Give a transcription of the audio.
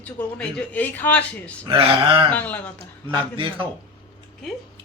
কিছু করবো না, এই যে এই খাওয়া শেষ। হ্যাঁ। বাংলা কথা। নাক দিয়ে খাও। কি?